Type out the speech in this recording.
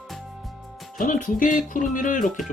저는 두 개의 쿠루미를 이렇게 좀